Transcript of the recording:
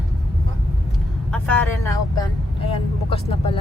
Affären na open. Ayan, bukas na pala.